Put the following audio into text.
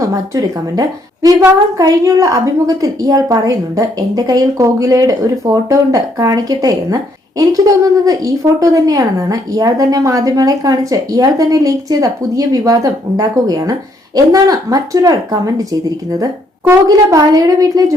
മറ്റൊരു കമന്റ്. വിവാഹം കഴിഞ്ഞുള്ള അഭിമുഖത്തിൽ ഇയാൾ പറയുന്നുണ്ട്, എന്റെ കയ്യിൽ കോകിലയുടെ ഒരു ഫോട്ടോ ഉണ്ട്, കാണിക്കട്ടെ എന്ന്. എനിക്ക് തോന്നുന്നത് ഈ ഫോട്ടോ തന്നെയാണെന്നാണ്. ഇയാൾ തന്നെ മാധ്യമങ്ങളെ കാണിച്ച് ഇയാൾ തന്നെ ലീക്ക് ചെയ്ത പുതിയ വിവാദം ഉണ്ടാക്കുകയാണ് എന്നാണ് മറ്റൊരാൾ കമന്റ് ചെയ്തിരിക്കുന്നത്. കോകില ബാലയുടെ വീട്ടിലെ